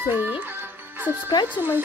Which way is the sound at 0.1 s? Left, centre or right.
Right.